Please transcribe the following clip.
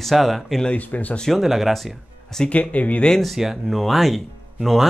En la dispensación de la gracia. Así que evidencia no hay, no.